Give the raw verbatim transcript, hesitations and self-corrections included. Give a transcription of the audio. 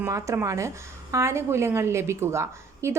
മാത്രമാണ് ആനുകൂല്യങ്ങൾ ലഭിക്കുക. ഇത്.